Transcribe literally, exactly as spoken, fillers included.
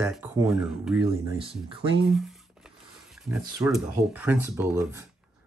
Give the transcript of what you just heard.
That corner really nice and clean. And that's sort of the whole principle of